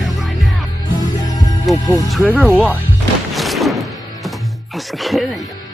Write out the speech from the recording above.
You gonna pull the trigger or what? I was kidding.